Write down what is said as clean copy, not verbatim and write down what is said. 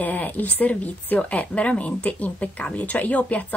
Il servizio è veramente impeccabile, cioè io ho piazzato